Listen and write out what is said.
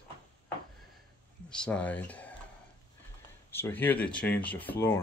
Side. So here they changed the floor.